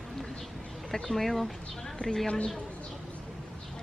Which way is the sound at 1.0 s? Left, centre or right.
Centre.